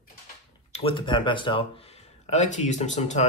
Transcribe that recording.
With the PanPastel, I like to use them sometimes.